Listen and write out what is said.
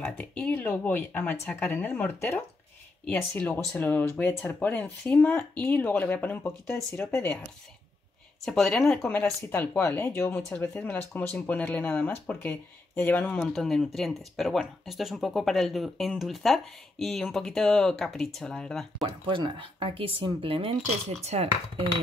Y lo voy a machacar en el mortero y así luego se los voy a echar por encima y luego le voy a poner un poquito de sirope de arce. Se podrían comer así tal cual, ¿eh? Yo muchas veces me las como sin ponerle nada más porque ya llevan un montón de nutrientes. Pero bueno, esto es un poco para endulzar y un poquito capricho, la verdad. Bueno, pues nada, aquí simplemente es echar